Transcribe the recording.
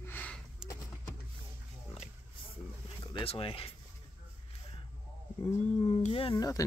Like, go this way. Yeah, nothing.